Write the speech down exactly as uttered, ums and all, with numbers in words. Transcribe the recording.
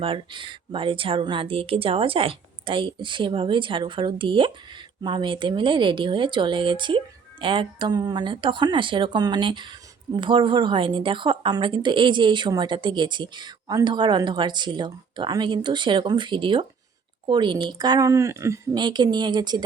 বাড়ি ঝাড়ু না দিয়ে কি যাওয়া যায়? তাই সেভাবেই ঝাড়ু ফাড়ু দিয়ে মা মেয়েতে মিলে রেডি হয়ে চলে গেছি। একদম মানে তখন না সেরকম মানে ভোর ভোর হয়নি। দেখো আমরা কিন্তু এই যে এই সময়টাতে গেছি, অন্ধকার অন্ধকার ছিল। তো আমি কিন্তু সেরকম ভিডিও করিনি, কারণ মেয়েকে নিয়ে গেছি।